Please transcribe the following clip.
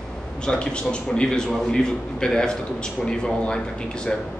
Os arquivos estão disponíveis, o livro em PDF está tudo disponível online para quem quiser.